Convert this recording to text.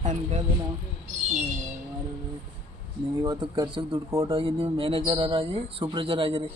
ಅನ್ಕೊಂಡು ನಾವು ನೀವು ಇವತ್ತು ಖರ್ಚಿಗೆ ದುಡ್ಡು ಕೊಟ್ಟೋಗಿ ನೀವು ಮ್ಯಾನೇಜರಾಗಿ ಸೂಪರ್ವೈಸರ್ ಆಗಿರಿ.